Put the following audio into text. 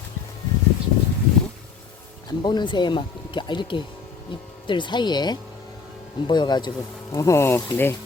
안 보는 새에 막 이렇게 잎들 사이에 안 보여가지고. 어허, 네.